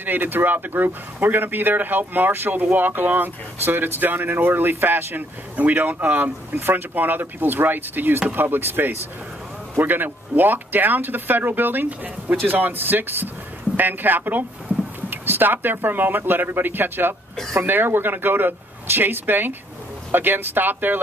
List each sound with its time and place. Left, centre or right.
0.0 s speech: right